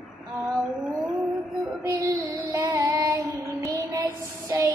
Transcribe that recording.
أعوذ بالله من الشيطان.